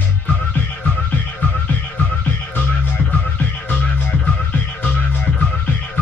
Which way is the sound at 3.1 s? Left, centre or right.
Left.